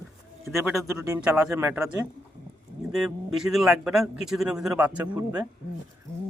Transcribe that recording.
এদের পেটে দুটো ডিম চালা আছে ম্যাটরাজে। এদের বেশি দিন লাগবে না, কিছুদিনের ভিতরে বাচ্চা ফুটবে।